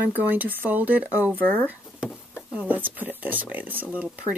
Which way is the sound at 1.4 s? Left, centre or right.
Centre.